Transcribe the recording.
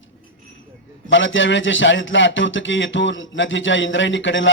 मला त्यावेळेच्या शाळेतलं आठवतं की इथून नदीच्या इंद्रायणी कडेला.